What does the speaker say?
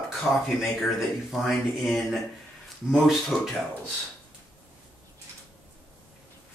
Coffee maker that you find in most hotels.